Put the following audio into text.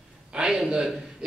I am the.